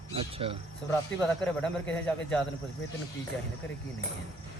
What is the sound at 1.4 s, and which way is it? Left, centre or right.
Speech, centre.